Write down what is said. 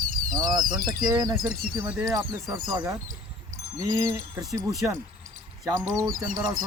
सोनटक्के नैसर्गिक शेतीमध्ये आपले सर स्वागत. मी कृषीभूषण शांभू चंद्रराव.